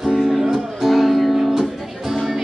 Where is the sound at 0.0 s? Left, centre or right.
Centre.